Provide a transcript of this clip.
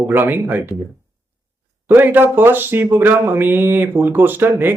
Programming idea. তো এটা first C programme আমি ফুল কোর্সটা। নেক্সট।